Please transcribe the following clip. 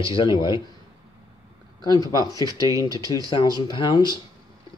80s anyway, going for about 15 to £2,000.